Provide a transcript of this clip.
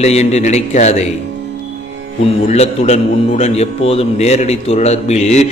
என்று நினைக்காதே. உன் உள்ளத்துடன் உன்னுடன் எப்போதும் நேரடி தொடர்பில்.